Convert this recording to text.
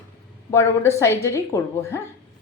বড় বড় সাইজেরই করব। হ্যাঁ।